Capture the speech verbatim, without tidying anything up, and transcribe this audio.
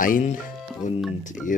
Ein und ihr